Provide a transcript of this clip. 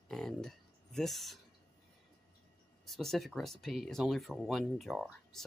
And this specific recipe is only for one jar.